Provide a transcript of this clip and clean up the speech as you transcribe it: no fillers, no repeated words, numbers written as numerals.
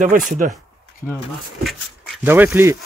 Давай сюда. Давай клей.